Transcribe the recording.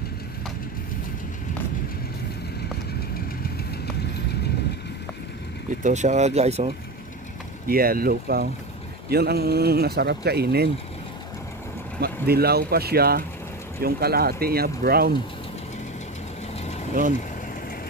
Ito siya guys, oh. Yellow pa, oh. Yun ang masarap kainin. Dilaw pa siya. Yung kalahati niya brown. Yun.